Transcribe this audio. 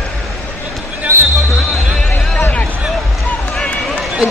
And